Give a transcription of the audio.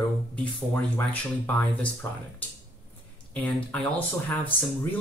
Before you actually buy this product. And I also have some really